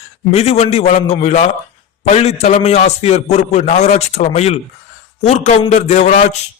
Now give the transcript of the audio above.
மிதிவண்டி வழங்கும் விழா பள்ளி தலைமை ஆசிரியர் பொறுப்பு நாகராஜ் தலைமையில் ஊர்கவுண்டர் தேவராஜ்,